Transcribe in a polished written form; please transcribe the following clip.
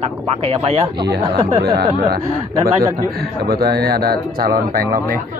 Kepake ya Pak ya. Iya, alhamdulillah. Alhamdulillah. Dan banyak juga. Kebetulan ini ada calon penglok nih.